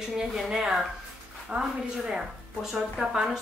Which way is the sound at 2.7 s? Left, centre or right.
Centre.